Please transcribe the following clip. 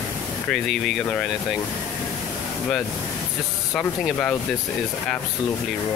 crazy vegan or anything, but just something about this is absolutely wrong.